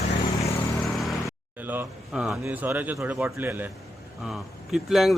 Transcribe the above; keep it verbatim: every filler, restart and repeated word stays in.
केलो आनी सोऱ्याचे थोडे बॉटली येले. आं, कितल्यांक?